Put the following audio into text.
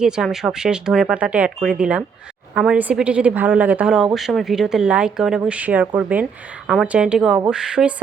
গিয়েছে, আমি সবশেষ ধনে পাতাটা অ্যাড করে দিলাম। আমার রেসিপিটি যদি ভালো লাগে তাহলে অবশ্যই আমার ভিডিওতে লাইক, কমেন্ট এবং শেয়ার করবেন। আমার চ্যানেলটিকে অবশ্যই।